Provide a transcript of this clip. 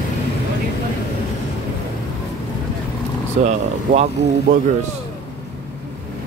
Sa Wagyu Burgers.